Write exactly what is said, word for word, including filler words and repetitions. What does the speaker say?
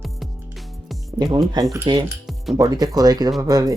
দেখুন, ফ্যানটিতে বডিতে খোদাইকৃতভাবে।